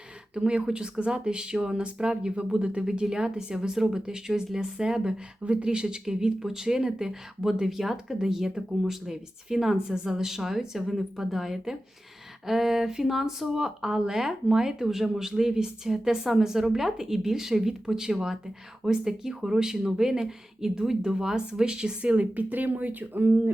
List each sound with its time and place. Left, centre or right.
0.3 s speech: right
22.4 s speech: right